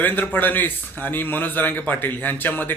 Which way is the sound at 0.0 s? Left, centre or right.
Left.